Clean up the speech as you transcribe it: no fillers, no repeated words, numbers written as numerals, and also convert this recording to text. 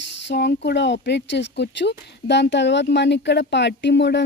Song కూడా operate చేసుకోవచ్చు. దాని తర్వాత మన ఇక్కడ పార్టీ మోడ్.